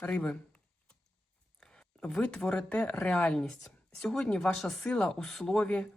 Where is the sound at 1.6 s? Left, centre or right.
Centre.